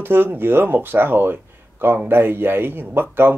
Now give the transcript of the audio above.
Thương giữa một xã hội còn đầy dẫy những bất công.